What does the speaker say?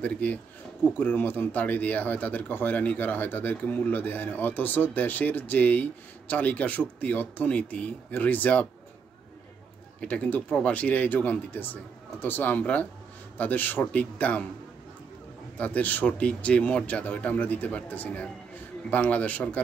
তাদেরকে কুকুরের মতন তাড়িয়ে দেওয়া হয়, তাদেরকে হয়রানি করা হয়, তাদেরকে মূল্য দেওয়া হয় না। অথচ দেশের যেই চালিকা শক্তি, অর্থনীতি, রিজার্ভ, এটা কিন্তু প্রবাসীরাই যোগান দিতেছে। অথচ আমরা তাদের সঠিক দাম, তাদের সঠিক যে মর্যাদা, ওইটা আমরা দিতে পারতেছি না। বাংলাদেশ সরকার।